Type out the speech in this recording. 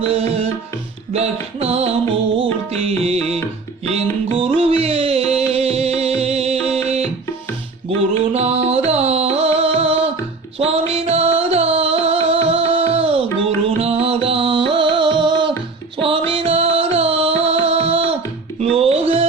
தக்ஷிணாமூர்த்தியே என் குருவே. குருநாதா சுவாமிநாதா, குருநாதா சுவாமிநாதா, லோக.